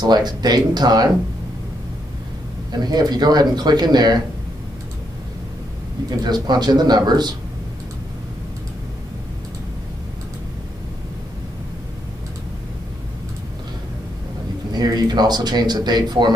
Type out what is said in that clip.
Select date and time. And here, if you go ahead and click in there, you can just punch in the numbers. You can also change the date format.